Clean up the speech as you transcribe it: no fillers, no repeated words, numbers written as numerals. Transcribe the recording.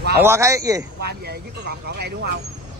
Hôm qua thấy cái gì? Qua về chứ có còn còn đây đúng không?